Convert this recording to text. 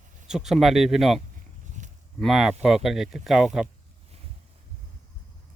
สุขสำบายดีพี่น้อง มาพ้อกันอีกคือเก่าครับ